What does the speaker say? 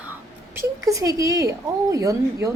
핑크색이,